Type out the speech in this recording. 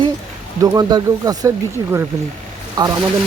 দোকানদারকেও কাছে বিক্রি করে ফেলি। আর আমাদের।